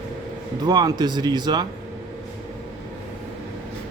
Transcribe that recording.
Два антизріза.